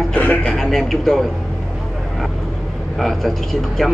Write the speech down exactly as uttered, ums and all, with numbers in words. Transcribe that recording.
Cho tất cả anh em chúng tôi. À, à, tôi xin chấm.